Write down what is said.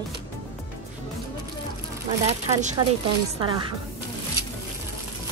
ما بعرف حالي ايش خذيت يعني الصراحة.